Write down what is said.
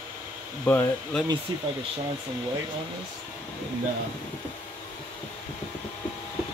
But let me see if I can shine some light on this. No.